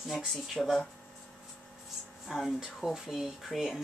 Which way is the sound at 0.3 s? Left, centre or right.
Centre.